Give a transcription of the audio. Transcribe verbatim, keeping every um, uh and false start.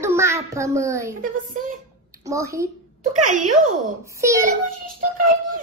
Do mapa, mãe. Cadê você? Morri. Tu caiu? Sim. Caramba, a gente tá caindo.